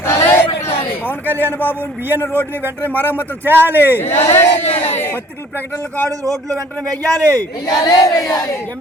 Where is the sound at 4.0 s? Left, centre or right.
Left.